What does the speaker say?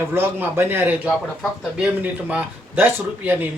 વ્લોગમાં બન્યા રહેજો. આપણે ફક્ત 2 મિનિટમાં 10 રૂપિયાની.